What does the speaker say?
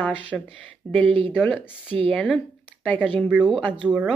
Blush del Lidl, Cien, packaging blu, azzurro.